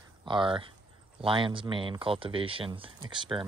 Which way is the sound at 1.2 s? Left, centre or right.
Centre.